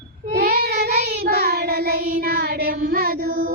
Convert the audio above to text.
ಏಳಲೈ ಬಾಳಲೈ ನಾಡೆಮ್ಮದು.